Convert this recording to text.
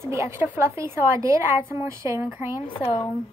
To be extra fluffy, so I did add some more shaving cream. So.